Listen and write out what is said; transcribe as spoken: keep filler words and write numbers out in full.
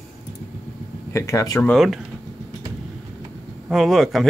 Hit capture mode. Oh look, I'm